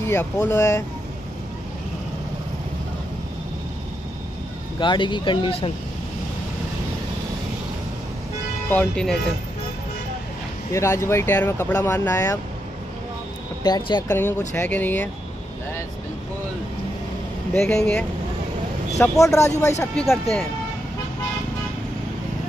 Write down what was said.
ये अपोलो है। गाड़ी की कंडीशन कॉन्टिनेंटल। ये राजू भाई टायर में कपड़ा मारना है। अब टायर चेक करेंगे कुछ है कि नहीं है। बिल्कुल देखेंगे। सपोर्ट राजू भाई सबकी करते हैं।